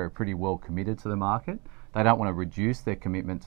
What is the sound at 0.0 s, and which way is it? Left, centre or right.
Speech, centre.